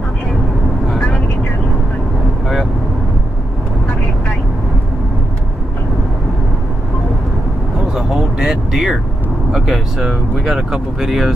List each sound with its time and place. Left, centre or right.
0.9 s vehicle: centre
7.9 s vehicle: centre
9.5 s speech: centre